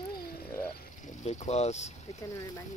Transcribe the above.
Look at that. The big claws. They're kind of right.